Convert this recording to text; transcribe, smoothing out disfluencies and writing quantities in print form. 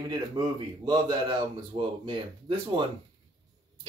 Even did a movie. Love that album as well. But man, this one,